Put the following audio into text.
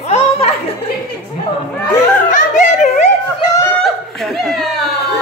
Oh my God. I'm getting hitched, y'all.